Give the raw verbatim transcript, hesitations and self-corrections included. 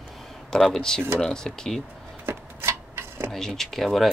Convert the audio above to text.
Trava de segurança aqui. A gente quebra.